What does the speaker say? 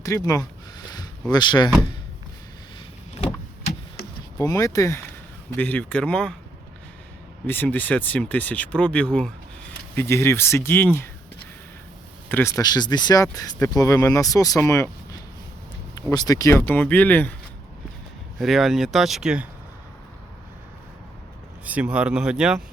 Потрібно лише помити, обігрів керма, 87 тисяч пробігу, підігрів сидінь, 360 з тепловими насосами. Ось такі автомобілі, реальні тачки. Всім гарного дня.